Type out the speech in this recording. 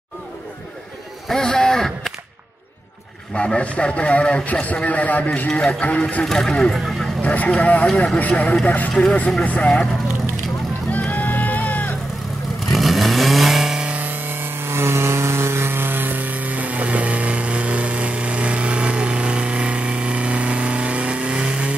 Pozor! Máme odstartováno, časový běží jak kulici taky. Trošku zaváhání na koši, ale tak 4,80.